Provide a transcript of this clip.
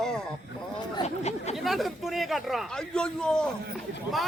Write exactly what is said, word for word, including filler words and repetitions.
அப்பா. என்னத்துக்கு துணியை காட்டுறான்? ஐயோ.